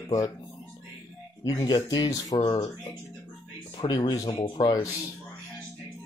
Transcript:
But you can get these for a pretty reasonable price.